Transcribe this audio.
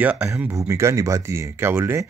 अहम भूमिका निभाती है। क्या बोल रहे हैं?